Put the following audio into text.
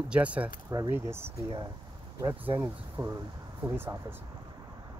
Jessa Rodriguez, the representative for police office.